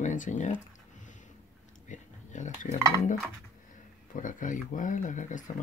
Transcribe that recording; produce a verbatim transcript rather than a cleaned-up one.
Voy a enseñar. Miren, ya la estoy abriendo. Por acá igual, acá está más.